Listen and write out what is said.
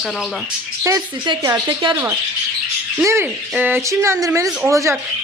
Kanalda. Hepsi teker teker var. Ne bileyim, çimlendirmeniz olacak.